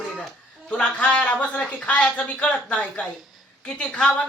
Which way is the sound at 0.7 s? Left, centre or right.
Centre.